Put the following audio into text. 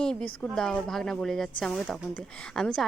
Biscuit দাও, ভাগনা বলে যাচ্ছে আমাকে তখন থেকে। আমি বলছি।